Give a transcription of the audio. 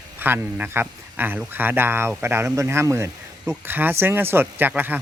พันนะครับลูกค้าดาวก็ดาวเริ่มต้น 50,000 ลูกค้าซื้อเงินสดจากราคา